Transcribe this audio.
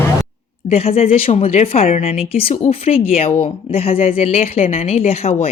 দেখা যায় যে সমুদ্রের ফারো নানি কিছু উফরে গিয়াও দেখা যায় যে লেখলে নানি লেখা অয়।